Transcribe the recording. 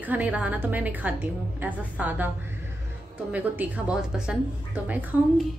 तीखा नहीं रहा ना तो मैं नहीं खाती हूँ ऐसा सादा, तो मेरे को तीखा बहुत पसंद, तो मैं खाऊंगी।